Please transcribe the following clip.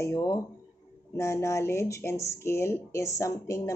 Na knowledge and skill is something na